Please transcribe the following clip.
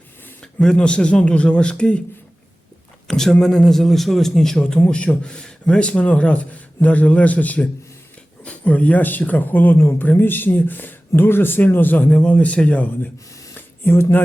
Видно, сезон дуже важкий. Вже в мене не залишилось нічого, тому що весь виноград, навіть лежачи в ящиках в холодному приміщенні, дуже сильно загнивалися ягоди. І от.